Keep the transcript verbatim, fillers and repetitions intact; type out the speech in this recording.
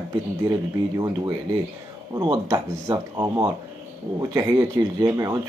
حبيت ندير هذا الفيديو وندوي عليه ونوضح بزاف الأمور، وتحياتي للجميع.